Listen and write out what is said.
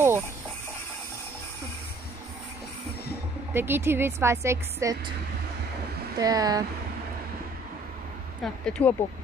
Der GTW 2.6, der Turbo.